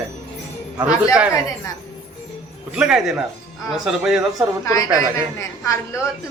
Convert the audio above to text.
हरलो तर काय नाही. काय देणार? कुठलं काय देणार? तुला सरबत येतात, सरबत करून प्यायला नाही नाही नाही नाही, हारलो.